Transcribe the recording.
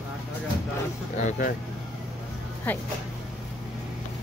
I got it done. Okay. はい。